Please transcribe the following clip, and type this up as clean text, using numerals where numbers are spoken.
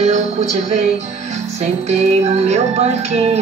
Eu cultivei, sentei no meu banquinho.